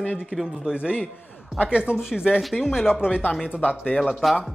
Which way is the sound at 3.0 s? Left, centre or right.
Left.